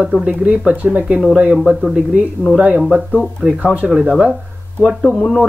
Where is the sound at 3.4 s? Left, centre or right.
Right.